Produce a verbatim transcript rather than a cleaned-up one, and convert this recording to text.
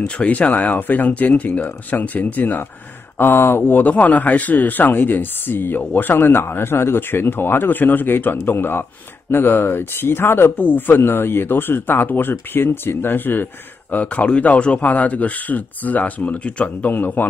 垂下来啊，非常坚挺的向前进啊。啊、呃，我的话呢，还是上了一点细油。我上在哪呢？上在这个拳头啊，这个拳头是可以转动的啊。那个其他的部分呢，也都是大多是偏紧，但是呃，考虑到说怕它这个四肢啊什么的去转动的话。